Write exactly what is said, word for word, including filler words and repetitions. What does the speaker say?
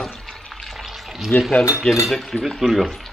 Yeterli gelecek gibi duruyor.